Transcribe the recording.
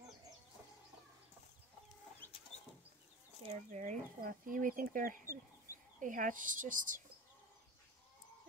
They're very fluffy. We think they hatched just